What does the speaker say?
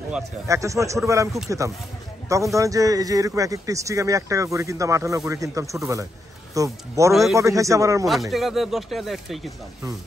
আচ্ছা। একটা সময় ছোটবেলায় আমি খুব খেতাম, তখন ধরেন যে এই যে এরকম এক একটা স্টিক আমি 1 টাকা করে কিনতাম, 8 আনা করে কিনতাম ছোটবেলায়। তো বড় হয়ে কবে খাইছি আমার আর মনে নেই। 5 টাকা দিয়ে 10 টাকা দিয়ে একটাই কিনতাম।